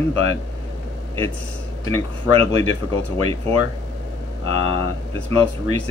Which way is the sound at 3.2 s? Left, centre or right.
Right.